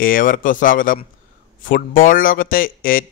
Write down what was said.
ഏവർക്കും സ്വാഗതം. ഫുട്ബോൾ ലോകത്തെ.